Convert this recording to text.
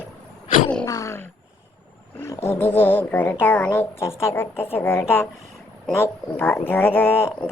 এদিকে গরুটাও অনেক চেষ্টা করতেছে, গরুটা অনেক জোরে জোরে।